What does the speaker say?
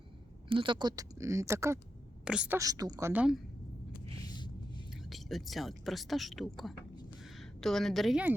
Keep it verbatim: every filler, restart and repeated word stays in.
Ну так от, м, така проста штука, да? От, оця от проста штука. То вони дерев'яні.